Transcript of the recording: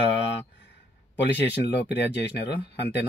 Police స్టేషన్లో ఫిర్యాదు చేసినారు. అంతేను.